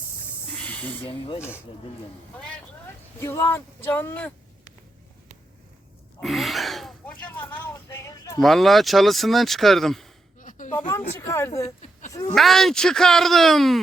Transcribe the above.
Dil gemi var ya, şurada dil gemi. Yılan canlı. Vallahi çalısından çıkardım. Babam çıkardı. Ben çıkardım.